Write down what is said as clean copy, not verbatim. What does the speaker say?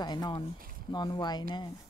สัยนอน นอนไวแน่